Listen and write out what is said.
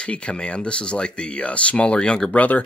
T-Command. This is like the smaller younger brother.